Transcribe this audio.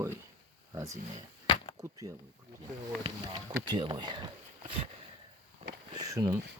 Koy hazineye. Kutuya koy, kutuya. Kutuya koydum abi. Kutuya koy. Şunun.